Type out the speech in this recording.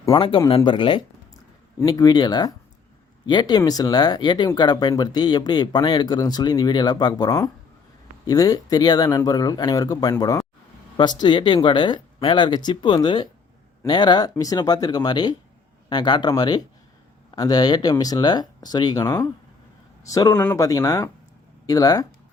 வணக்கம் நண்பர்களே, இன்றைக்கி வீடியோவில் ஏடிஎம் மிஷினில் ஏடிஎம் கார்டை பயன்படுத்தி எப்படி பணம் எடுக்கிறதுன்னு சொல்லி இந்த வீடியோவில் பார்க்க போகிறோம். இது தெரியாத நண்பர்கள் அனைவருக்கும் பயன்படும். First ATM card மேலே இருக்க சிப்பு வந்து நேராக மிஷினை பார்த்து இருக்க மாதிரி நான் காட்டுற மாதிரி அந்த ஏடிஎம் மிஷினில் சொருகிக்கணும். சொருகணும்னு பார்த்தீங்கன்னா இதில்.